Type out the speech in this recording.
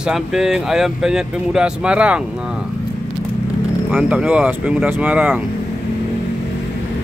Samping ayam penyet Pemuda Semarang. Nah. Mantap nih bos, Pemuda Semarang.